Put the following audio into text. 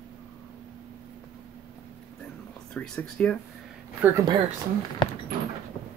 Then we'll 360 it for comparison.